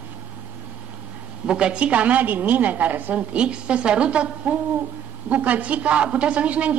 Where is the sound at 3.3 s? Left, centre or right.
Right.